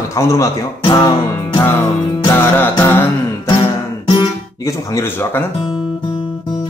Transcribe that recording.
Down으로만 할게요. Down, down, 따라, 단, 단. 이게 좀 강렬해지죠. 아까는.